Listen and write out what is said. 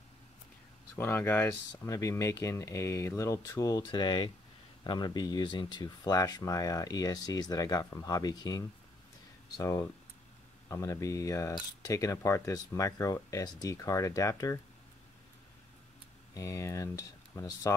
What's going on, guys? I'm going to be making a little tool today that I'm going to be using to flash my ESCs that I got from HobbyKing. So I'm going to be taking apart this micro SD card adapter, and I'm going to saw